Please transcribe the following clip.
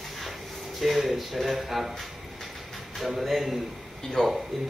ชื่อเชลเลอร์ครับ จะมาเล่น Intro.